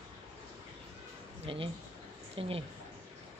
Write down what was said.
Nyanyi, nyanyi.